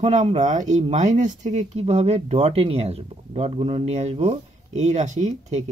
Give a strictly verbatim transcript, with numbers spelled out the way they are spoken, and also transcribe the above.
এখন আমরা এই মাইনাস থেকে কিভাবে ডটে নিয়ে আসব, ডট গুণন নিয়ে আসব এই রাশি থেকে।